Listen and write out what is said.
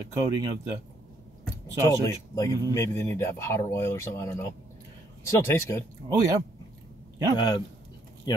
The coating of the sausage. Totally. Like maybe they need to have hotter oil or something. I don't know. It still tastes good. Oh, yeah. Yeah.